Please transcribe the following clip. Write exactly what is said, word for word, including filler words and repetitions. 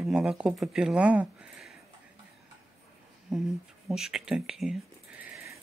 Молоко попила. Вот, ушки такие.